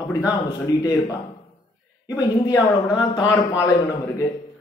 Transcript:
அப்படிதான் அவங்க சொல்லிக்கிட்டே இருப்பாங்க. இப்போ இந்தியாவில் கூட தான் தார் பாலைவனம் இருக்கு.